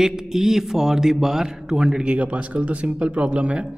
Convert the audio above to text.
Take E for the bar 200 gigapascal. तो simple problem है।